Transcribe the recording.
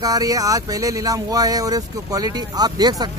ये आज पहले नीलाम हुआ है और इसकी क्वालिटी आप देख सकते।